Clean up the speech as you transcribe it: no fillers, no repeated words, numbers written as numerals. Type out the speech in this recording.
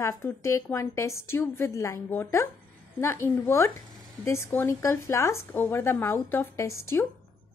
Have to take one test tube with lime water. Now invert this conical flask over the mouth of test tube.